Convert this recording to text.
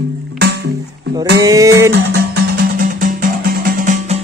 Loren.